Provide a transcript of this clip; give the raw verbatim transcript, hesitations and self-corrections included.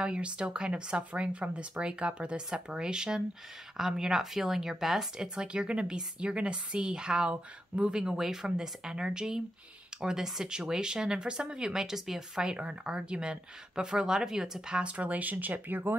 You're still kind of suffering from this breakup or this separation. Um, you're not feeling your best. It's like you're gonna be, you're gonna see how moving away from this energy or this situation, and for some of you, it might just be a fight or an argument, but for a lot of you, it's a past relationship. You're going